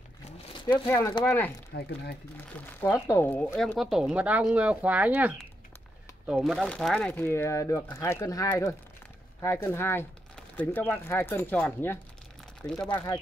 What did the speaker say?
Tiếp theo là các bác này, 2 cân 2 có tổ, em có tổ mật ong khoái nhá. Tổ mật ong khoái này thì được 2 cân 2 thôi. 2 cân 2, tính các bác 2 cân tròn nhé. Tính các bác 2.